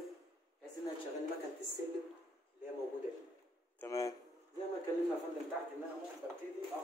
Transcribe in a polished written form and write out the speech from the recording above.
بحيث انها تشغل لي مكنه السلم اللي هي موجودة دي. تمام. زي ما اتكلمنا يا فندم تحت ان أنا ممكن ببتدي.